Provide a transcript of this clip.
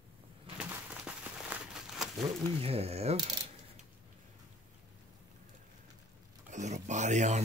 What we have, a little body armor.